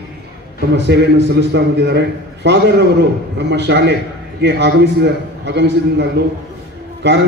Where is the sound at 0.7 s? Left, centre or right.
Right.